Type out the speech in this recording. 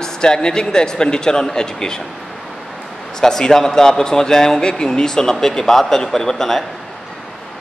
Stagnating the expenditure on education. इसका सीधा मतलब आप लोग समझ रहे होंगे कि 1990 के बाद का जो परिवर्तन है।